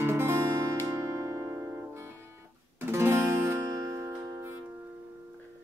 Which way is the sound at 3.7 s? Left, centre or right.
Right.